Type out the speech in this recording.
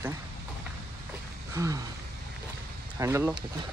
हैं। Handle lock है क्या?